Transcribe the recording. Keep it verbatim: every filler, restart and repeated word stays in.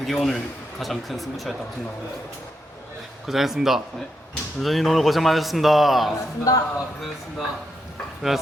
그게 오늘 가장 큰 승부처였다고 생각합니다. 고생했습니다. 네. 선생님 오늘 고생 많으셨습니다. 고생하셨습니다. 고생하셨습니다.